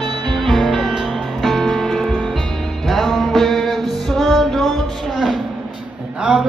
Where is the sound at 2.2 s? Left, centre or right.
Centre.